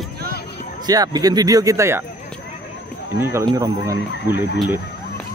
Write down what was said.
Siap, bikin video kita ya. Ini kalau ini rombongan bule-bule.